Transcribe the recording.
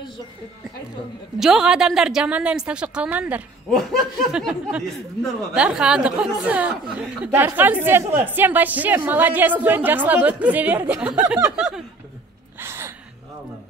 Жоқ адамдар жамандаймыз, так что қалмаңдар. Естідіңдер ғой. Дарханды қойсы. Дархан, сен вообще молодец, тойын жақсылап өткізе бер деп. Алла.